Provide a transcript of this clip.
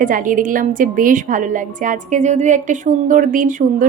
জ্বালিয়ে দেখলাম যে বেশ ভালো লাগছে। আজকে যদিও একটা সুন্দর দিন, সুন্দর।